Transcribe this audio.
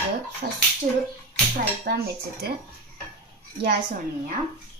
First ഒരു fry pan വെച്ചിട്ട് gas on ചെയ്യാം.